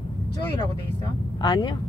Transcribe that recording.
쪼이라고 돼 있어? 아니요.